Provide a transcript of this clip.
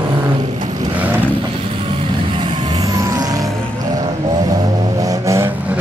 (no speech)